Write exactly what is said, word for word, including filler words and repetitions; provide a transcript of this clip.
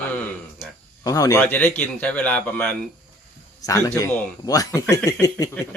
อืมนะ ของเฮาเนี่ย กว่าจะได้กินใช้เวลาประมาณ สามนาที ครึ่งชั่วโมง บ่